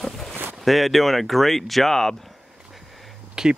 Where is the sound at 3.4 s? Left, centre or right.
Centre.